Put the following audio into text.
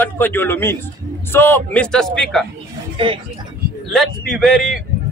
Kojolo means. So, Mr. Speaker, let's be very